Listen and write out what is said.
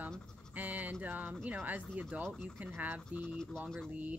And, you know, as the adult, you can have the longer lead.